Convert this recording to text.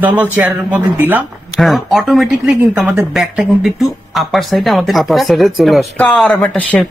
Normal চেয়ারের মধ্যে দিলাম, অটোমেটিকলি কিন্তু আমাদের ব্যাকটা কিন্তু একটু আপার সাইডে আমাদের আপার সাইডে চলে আসলো, কার্ভ একটা শেপ।